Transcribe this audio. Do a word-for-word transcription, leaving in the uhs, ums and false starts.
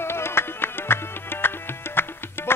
(no speech)